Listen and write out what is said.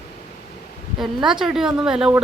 എല്ലാ ചെടിയൊന്നും വില.